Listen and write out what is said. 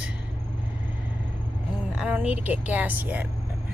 And I don't need to get gas yet.